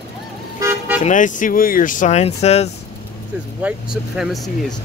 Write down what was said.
Can I see what your sign says? It says white supremacy is